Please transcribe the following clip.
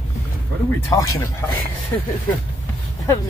What are we talking about?